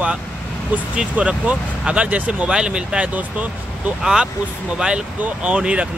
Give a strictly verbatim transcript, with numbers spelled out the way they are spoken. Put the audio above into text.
उस चीज़ को रखो। अगर जैसे मोबाइल मिलता है दोस्तों तो आप उस मोबाइल को ऑन ही रखना।